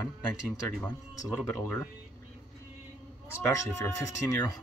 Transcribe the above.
1931. It's a little bit older, especially if you're a 15-year-old.